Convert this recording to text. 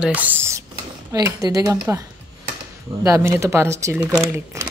Res. Ay, dagdagan pa. Dami nito para sa chili garlic.